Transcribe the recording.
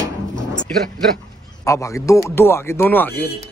इधर इधर। अब आगे दो, दो आगे, दोनों आगे।